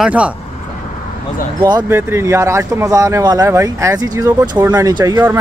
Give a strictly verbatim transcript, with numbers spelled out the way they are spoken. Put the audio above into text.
पराठा बहुत बेहतरीन यार, आज तो मज़ा आने वाला है भाई। ऐसी चीज़ों को छोड़ना नहीं चाहिए। और मैं।